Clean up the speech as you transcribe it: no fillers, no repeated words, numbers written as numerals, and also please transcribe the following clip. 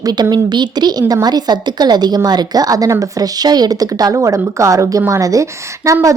Vitamin B3 இந்த மாதிரி சத்துக்கள் அதிகமாக இருக்குது. அதை நம்ம ஃப்ரெஷ்ஷாக எடுத்துக்கிட்டாலும் உடம்புக்கு ஆரோக்கியமானது. நம்ம.